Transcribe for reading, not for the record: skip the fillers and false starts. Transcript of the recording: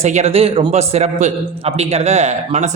செய்கிறது ரொம்ப சிறப்பு அப்படிங்கிறத மனசு.